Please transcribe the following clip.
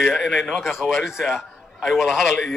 Inay nimanka khawaarijta ah ay wada hadal iyo.